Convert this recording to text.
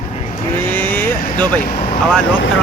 એ જો ભાઈ, હવે આ લોક.